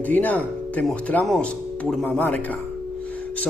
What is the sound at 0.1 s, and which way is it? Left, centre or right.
Speech, left.